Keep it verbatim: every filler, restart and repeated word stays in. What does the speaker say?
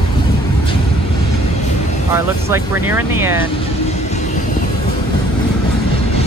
All right, looks like we're nearing the end.